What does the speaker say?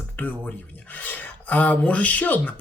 До його рівня. А може, ще одне.